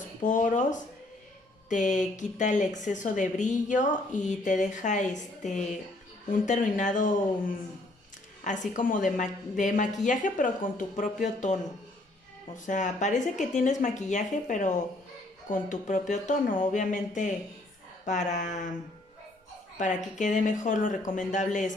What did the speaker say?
Poros, te quita el exceso de brillo y te deja un terminado así como de maquillaje, pero con tu propio tono. O sea, parece que tienes maquillaje, pero con tu propio tono. Obviamente, para que quede mejor, lo recomendable es